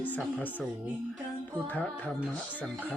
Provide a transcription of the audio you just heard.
sabbaso. Buddha dhamma saṅgha.